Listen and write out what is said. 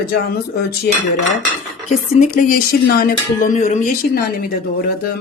Yapacağınız ölçüye göre. Kesinlikle yeşil nane kullanıyorum. Yeşil nanemi de doğradım.